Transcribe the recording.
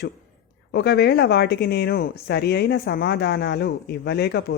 ఒకవేళ వాటికి నేను సరి అయిన సమాధానాలు ఇవ్వలేకపోతే.